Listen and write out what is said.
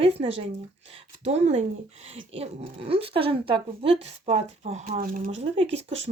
Виснажені, втомлені і, ну, скажімо так, ви будете спати погано, можливо, якісь кошмари.